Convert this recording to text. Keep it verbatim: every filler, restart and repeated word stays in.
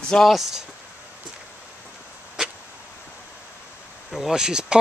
Exhaust. And while she's parked,